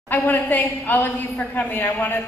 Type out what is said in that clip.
I want to thank all of you for coming. I want to